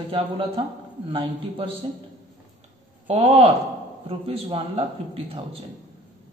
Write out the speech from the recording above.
क्या बोला था, 90% और ₹1,50,000।